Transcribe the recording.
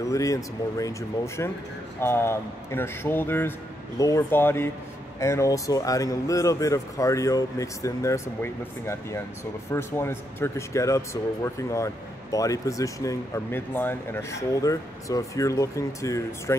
And some more range of motion in our shoulders, lower body, and also adding a little bit of cardio mixed in there, some weightlifting at the end. So the first one is Turkish get up. So we're working on body positioning, our midline, and our shoulder. So if you're looking to strengthen